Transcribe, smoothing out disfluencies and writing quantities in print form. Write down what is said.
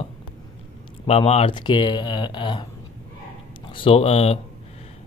मामा अर्थ के।